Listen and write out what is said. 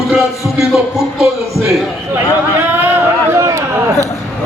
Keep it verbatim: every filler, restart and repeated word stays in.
ગુજરાત સુધી તો પૂછતો જ હશે.